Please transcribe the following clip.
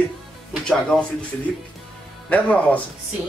Do Tiagão, filho do Felipe. Né, dona Rosa? Sim.